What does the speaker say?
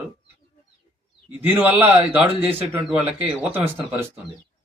దీనివల్ల ఈ దాడులు చేసేటువంటి వాళ్ళకి ఊతం ఇస్తున్న పరిస్థితి ఉంది.